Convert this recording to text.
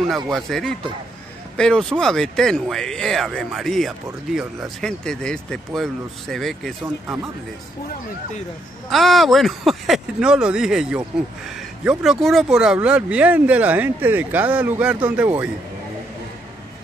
Un aguacerito, pero suave, tenue. Ave María, por Dios, la gente de este pueblo se ve que son amables. Pura mentira. Ah, bueno, no lo dije yo. Yo procuro por hablar bien de la gente de cada lugar donde voy.